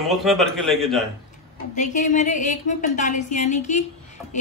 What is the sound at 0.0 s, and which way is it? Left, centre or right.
A man's voice, centre.